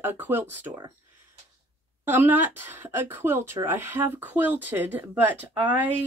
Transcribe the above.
A quilt store. I'm not a quilter. I have quilted, but I